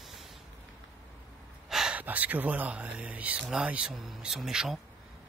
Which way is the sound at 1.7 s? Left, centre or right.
Centre.